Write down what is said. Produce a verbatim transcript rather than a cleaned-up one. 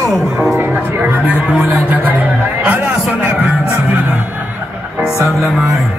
Big up all like Jacqueline. Sabla man.